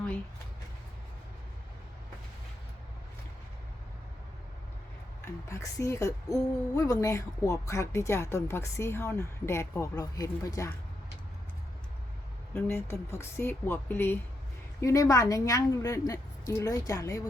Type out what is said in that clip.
อย อันผักซีก็อู้ยเบิ่งแหน่อวบคักดิจ้าต้นผักซีเฮาน่ะแดดออกแล้วเห็นบ่จ้า เบิ่งแหน่ต้นผักซีอวบอีหลี อยู่ในบ้านยังยังอยู่เลยอยู่เลยจ้าเลยบ่